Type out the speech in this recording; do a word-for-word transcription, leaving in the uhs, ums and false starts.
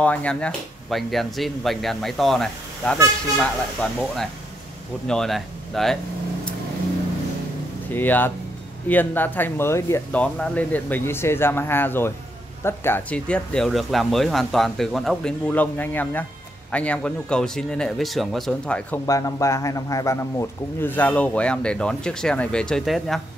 Anh em nhé. Vành đèn zin, vành đèn máy to này, đã được xi mạ lại toàn bộ này, thụt nhồi này. Đấy. Thì à, yên đã thay mới, điện đóm đã lên điện bình i xê Yamaha rồi. Tất cả chi tiết đều được làm mới hoàn toàn từ con ốc đến bu lông nha anh em nhé. Anh em có nhu cầu xin liên hệ với xưởng qua số điện thoại không ba năm ba hai năm hai ba năm một cũng như Zalo của em để đón chiếc xe này về chơi Tết nhé.